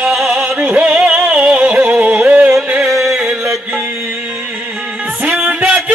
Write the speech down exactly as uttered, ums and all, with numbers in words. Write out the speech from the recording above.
होने लगी। जिंदगी।